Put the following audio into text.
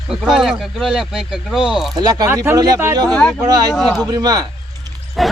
કગરો લે, કગરો લે ભાઈ, કગરો. એટલે કગરી પડો લે ભાઈઓ, કગરી પડો આઈ ગઈ ગુબરીમાં.